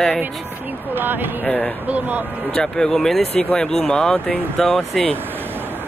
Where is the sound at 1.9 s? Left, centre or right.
Right.